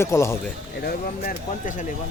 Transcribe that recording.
কলা হবে? এটা হবে আপনার 50 আলি।